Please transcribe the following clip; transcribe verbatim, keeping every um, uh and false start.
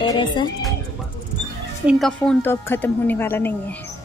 Terrace है। इनका phone तो अब ख़त्म होने वाला नहीं है।